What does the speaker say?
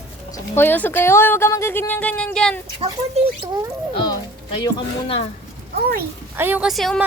Hoy, usog kayo. Hoy, huwag ka magaganyan-ganyan dyan. Ako dito. Oh, tayo ka muna. Oy. Ayaw kasi.